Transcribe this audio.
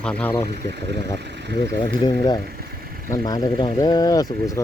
2567 ครับพี่น้องครับ มื้อนี้ก็วันที่ 1 แล้ว มันหมานเด้อพี่น้องเด้อ สุขุสุคน